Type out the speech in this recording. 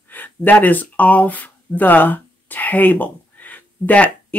That is off the table. That